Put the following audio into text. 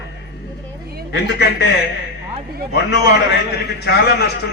ఎందుకంటే పన్నువాడ రైతులకి చాలా నష్టం.